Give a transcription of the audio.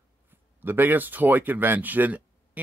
The biggest toy convention